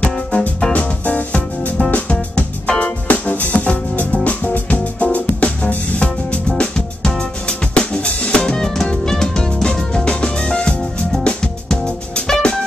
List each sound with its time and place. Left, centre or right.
0.0 s music: left
6.6 s drum kit: centre